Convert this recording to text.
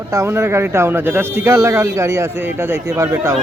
টাউনের গাড়ি টাউনে, যেটা স্টিকার লাগাল গাড়ি আছে এটা যাইতে পারবে টাউন।